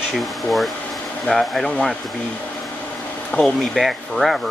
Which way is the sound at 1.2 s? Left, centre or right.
Centre.